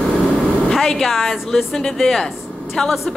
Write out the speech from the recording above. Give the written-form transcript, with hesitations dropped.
Hey guys, listen to this. Tell us about.